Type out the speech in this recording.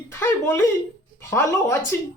মিথ্যাই বলি ভালো আছি।